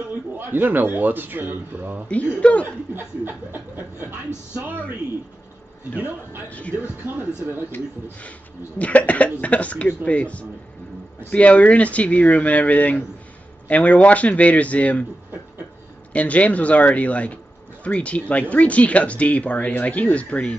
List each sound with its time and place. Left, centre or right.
0.5 s a man's voice: right
2.0 s speech: centre
2.6 s a man's voice: right
5.9 s a man's voice: right
8.7 s speech: left
16.1 s speech: centre